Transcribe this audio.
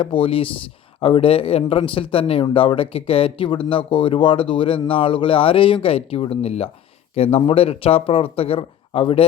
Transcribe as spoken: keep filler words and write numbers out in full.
Police അവിടെ എൻട്രൻസിൽ തന്നെയുണ്ട്. അവിടേക്ക് കയറ്റി വിടുന്ന, ഒരുപാട് ദൂരെ നിന്ന ആളുകളെ ആരെയും കയറ്റി വിടുന്നില്ല. നമ്മുടെ രക്ഷാപ്രവർത്തകർ അവിടെ.